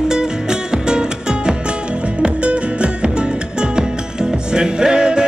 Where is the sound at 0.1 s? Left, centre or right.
Centre.